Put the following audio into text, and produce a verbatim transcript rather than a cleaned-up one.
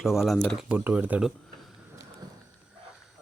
వాళ్ళందరికీ బొట్టు పెడతాడు.